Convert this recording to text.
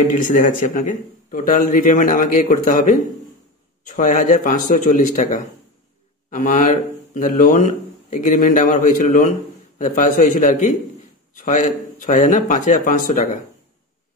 ডিটেলসে দেখাচ্ছি আপনাকে। টোটাল রিপেমেন্ট আমাকে করতে হবে 6540 টাকা। আমার লোন এগ্রিমেন্ট আমার হয়েছিল, লোন পাস হয়েছিল আর কি 6,000 না 5500 টাকা।